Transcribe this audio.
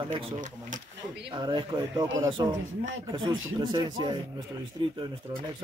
Anexo. Agradezco de todo corazón, Jesús, tu presencia en nuestro distrito, en nuestro anexo.